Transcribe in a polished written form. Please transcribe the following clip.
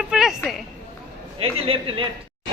উপরে আছে। এই যে লেফট লেফট।